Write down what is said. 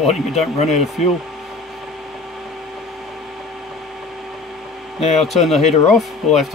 You don't run out of fuel. Now I'll turn the heater off. We'll have to